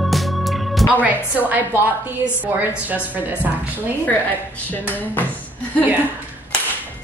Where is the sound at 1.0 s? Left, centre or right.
Right.